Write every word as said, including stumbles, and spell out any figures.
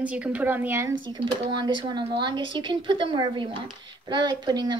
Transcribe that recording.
You can put on the ends, you can put the longest one on the longest, you can put them wherever you want, but I like putting them.